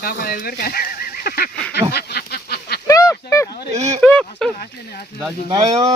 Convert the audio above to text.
नाही हो.